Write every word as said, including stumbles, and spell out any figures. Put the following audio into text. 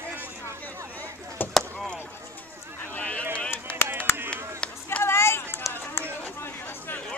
Let's go, eight.